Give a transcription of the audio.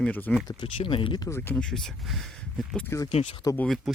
Самі розумієте причини, і літо закінчується, відпустки закінчуються, хто був у відпустці.